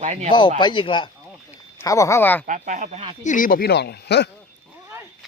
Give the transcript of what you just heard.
เว้าไปอีกละ หาบอกหาว่า ไปไป เอาไปหา อีหลีบ่พี่น้องฮะ